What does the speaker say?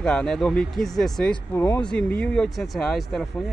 Né? 2015, 16 por R$ 11.800, telefone.